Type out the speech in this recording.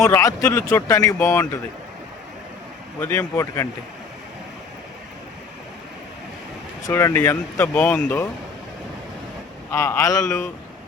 రాత్రులు చూడటానికి బాగుంటుంది ఉదయం పూట కంటే. చూడండి ఎంత బాగుందో ఆ అలలు.